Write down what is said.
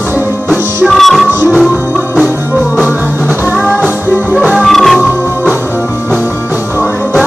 Take the shot you waited for, asking help. Find